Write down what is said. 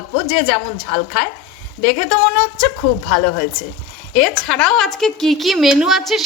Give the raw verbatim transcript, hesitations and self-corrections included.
যে যেমন ঝাল খায়। দেখে তো মনে হচ্ছে খুব ভালো হয়েছে। এছাড়াও আজকে কি কি মেনু আছে।